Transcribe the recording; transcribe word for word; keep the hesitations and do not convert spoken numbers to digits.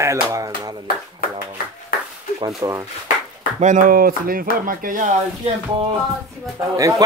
Lo va a ganar la Nicola. ¿Cuánto va? Bueno, se le informa que ya el tiempo. ¿En